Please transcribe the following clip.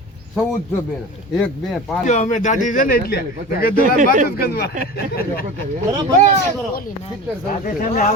1400 બે, એક, બે, પાંચ. જો અમે દાઢી છે ને એટલે નકર દલાલ બાજુ જ ગંદવા. 71, 80, 70, 1400.